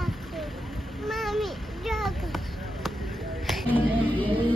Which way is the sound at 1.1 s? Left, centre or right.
Centre.